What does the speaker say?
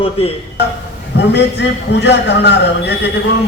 होती. भूमीची पूजा करणार म्हणजे ते तिकडून.